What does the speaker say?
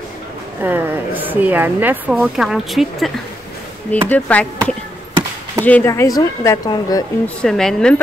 C'est à 9,48 € les deux packs. J'ai raison d'attendre une semaine, même pas.